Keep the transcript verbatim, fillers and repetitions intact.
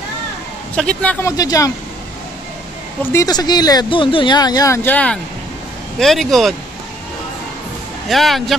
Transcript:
Sa gitna ka magja-jump. Huwag dito sa gilid. Doon, doon. Yan, yan, dyan. Very good. Yan, dyan.